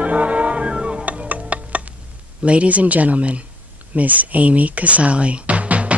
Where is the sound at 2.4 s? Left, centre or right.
Right.